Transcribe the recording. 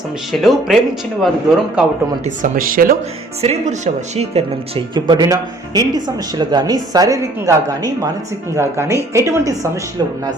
సమస్యలు, ప్రేమించిన వారు దూరం కావటం వంటి సమస్యలు, స్త్రీ పురుష వశీకరణం చేయబడిన ఇంటి సమస్యలు కానీ, శారీరకంగా కానీ మానసికంగా కానీ ఎటువంటి సమస్యలు ఉన్నా.